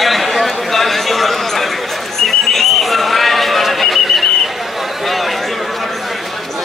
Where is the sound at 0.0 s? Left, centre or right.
Centre.